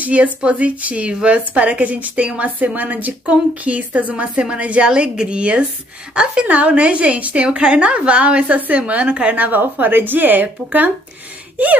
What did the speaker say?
Energias positivas para que a gente tenha uma semana de conquistas, uma semana de alegrias. Afinal, né, gente, tem o carnaval essa semana, o carnaval fora de época. E